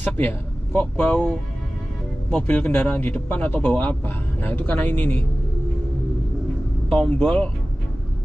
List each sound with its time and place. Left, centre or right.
0.0 s speech: left
2.3 s a man's voice: centre
6.9 s speech: centre